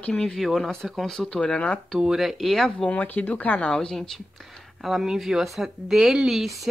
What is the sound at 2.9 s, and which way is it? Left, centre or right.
Speech, left.